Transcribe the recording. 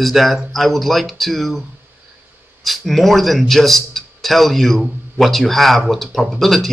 Is that I would like to more than just tell you what you have, what the probability.